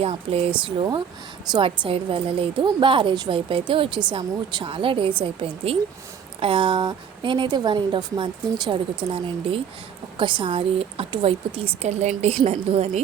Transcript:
ఆ ప్లేస్లో. సో అటు సైడ్ వెళ్ళలేదు, బ్యారేజ్ వైపు అయితే వచ్చేసాము. చాలా డేస్ అయిపోయింది. నేనైతే 1.5 మంత్ నుంచి అడుగుతున్నానండి, ఒక్కసారి అటువైపు తీసుకెళ్ళండి నన్ను అని.